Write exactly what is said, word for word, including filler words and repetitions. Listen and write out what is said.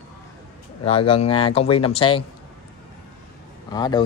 Rồi gần công viên Đầm Sen. Đó, đường.